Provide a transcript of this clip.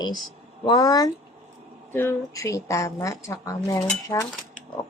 Guys, 1, 2, 3, tama. Tsaka meron siyang